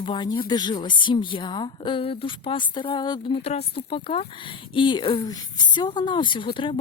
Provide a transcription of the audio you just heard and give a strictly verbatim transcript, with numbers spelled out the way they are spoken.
Де жила сім'я е, душпастера Дмитра Ступака, і е, всього-навсього треба.